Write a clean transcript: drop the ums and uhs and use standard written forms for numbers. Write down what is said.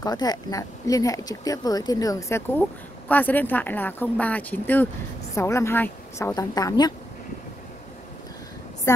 Có thể là liên hệ trực tiếp với Thiên Đường Xe Cũ qua số điện thoại là 0394 652 688 nhé.